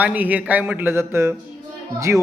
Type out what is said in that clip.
पाणी हे काय म्हटलं जातं? जीवन.